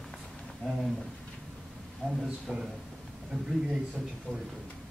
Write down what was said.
And I'm just going to abbreviate such a photograph.